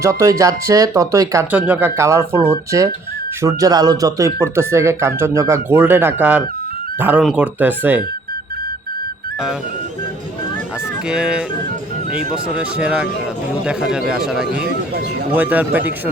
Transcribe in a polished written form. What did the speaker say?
যতই যাচ্ছে ততই কাঞ্চনজঙ্ঘা কালারফুল হচ্ছে। সূর্যের আলো যতই পড়তেছে কাঞ্চনজঙ্ঘা গোল্ডেন আকার ধারণ করতেছে। আজকে এই বছরের সেরা ভিউ দেখা যাবে আশা রাখি। Weather prediction.